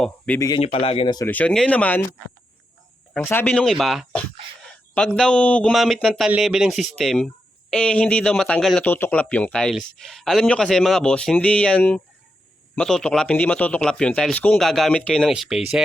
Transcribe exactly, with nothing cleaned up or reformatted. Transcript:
Bibigyan nyo palagi ng solusyon. Ngayon naman, ang sabi nung iba, pag daw gumamit ng tile leveling system, eh hindi daw matanggal, natutuklap yung tiles. Alam nyo kasi mga boss, hindi yan matutuklap, hindi matutuklap yung tiles kung gagamit kayo ng spacer.